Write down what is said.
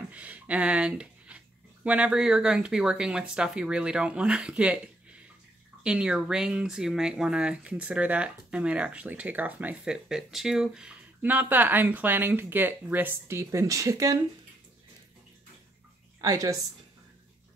And whenever you're going to be working with stuff you really don't want to get in your rings, you might want to consider that. I might actually take off my Fitbit too. Not that I'm planning to get wrist deep in chicken. I just